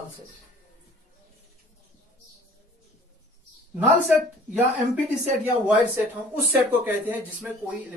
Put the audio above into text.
Null set या empty set या void set हम उस सेट को कहते हैं जिसमें कोई।